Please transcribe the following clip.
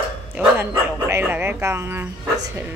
Chỗ lên chuột đây là cái con.